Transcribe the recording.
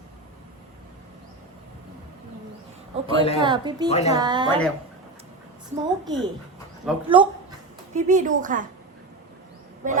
โอเคค่ะ พี่ๆค่ะ ไปแล้ว Smoky ลุก พี่ๆดูค่ะ เวลา